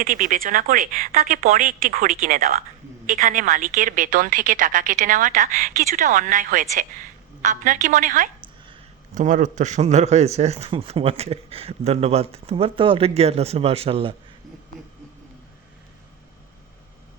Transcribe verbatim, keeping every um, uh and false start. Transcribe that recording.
বিবেচনা করে তাকে পরে একটি ঘড়ি কিনে দেওয়া। এখানে মালিকের বেতন থেকে টাকা কেটে নেওয়াটা কিছুটা অন্যায় হয়েছে। আপনার কি মনে হয়? তোমার উত্তর সুন্দর হয়েছে, তোমাকে ধন্যবাদ। তোমার তো অনেক জ্ঞান আছে, মার্শাল্লাহ।